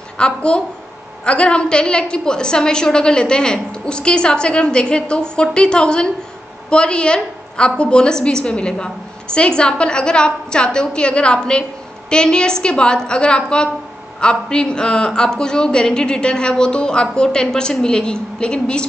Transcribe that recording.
आपको अगर हम 10 लाख की सम एश्योर्ड अगर लेते हैं तो उसके हिसाब से अगर हम देखें तो 40,000 पर ईयर आपको बोनस भी इसमें मिलेगा। से एग्जाम्पल अगर आप चाहते हो कि अगर आपने 10 ईयर्स के बाद अगर आपको जो गारंटीड रिटर्न है वो तो आपको 10% मिलेगी, लेकिन बीच